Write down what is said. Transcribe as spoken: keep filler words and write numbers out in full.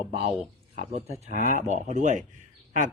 เบาๆขับรถช้าๆบอกเขาด้วย ถ้า